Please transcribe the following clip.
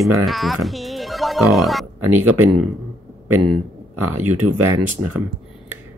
มากนะครับ ก็อันนี้ก็เป็น YouTube Vanced นะครับ